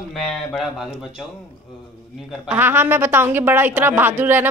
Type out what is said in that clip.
मैं बड़ा बहादुर बच्चा हूँ, नहीं कर पाया। हाँ हाँ मैं बताऊंगी, बड़ा इतना बहादुर है ना।